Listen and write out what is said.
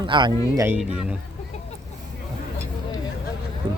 อ่างใหญ่ดีนะ